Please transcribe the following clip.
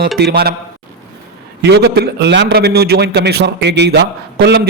തീരുമാനം. യോഗത്തിൽ Land Revenue Joint Commissioner A Geetha, Kollam.